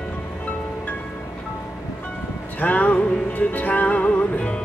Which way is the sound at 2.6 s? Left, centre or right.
Left.